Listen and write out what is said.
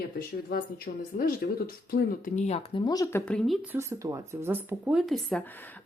Що від вас нічого не залежить, ви тут вплинути ніяк не можете, прийміть цю ситуацію, заспокойтеся.